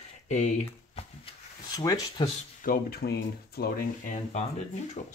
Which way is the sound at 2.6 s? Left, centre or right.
Left.